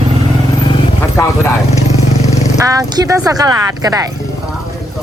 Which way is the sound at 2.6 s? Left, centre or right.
Centre.